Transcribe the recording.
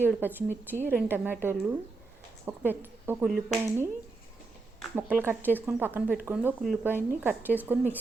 7 పచ్చిమిర్చి, 2 టమాటోలు, ఒక ఉల్లిపాయని ముక్కలు కట్ చేసుకొని పక్కన పెట్టుకోండి. ఒక ఉల్లిపాయని కట్ చేసుకొని మిక్సీ.